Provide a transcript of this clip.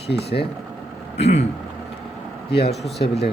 Ise diğer su seviyeleri.